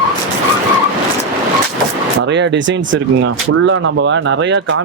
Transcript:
நிறைய டிசைன்ஸ் இருக்குங்க. ஃபுல்லாக நம்ம நிறையா.